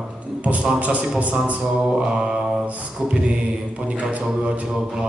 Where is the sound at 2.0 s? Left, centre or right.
Centre.